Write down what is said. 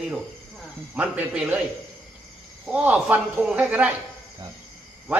นี่ลูก มันเป็นไปเลย พ่อฟันธงให้ก็ได้ ครับ วั